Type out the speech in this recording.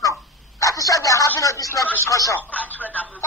That is why we are having all this long discussion.